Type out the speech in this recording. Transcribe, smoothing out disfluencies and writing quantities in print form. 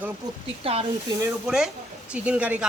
প্রত্যেকটা আড়ং প্রিন্টের উপরে চিকেন কারি।